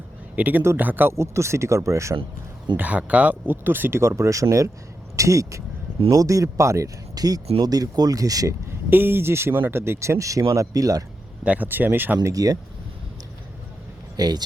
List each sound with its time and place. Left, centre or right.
0.3 s speech: right
1.1 s speech: right
2.7 s speech: centre; by 8.5 s right
8.9 s speech: right
11.4 s speech: right
12.2 s speech: right
14.2 s speech: right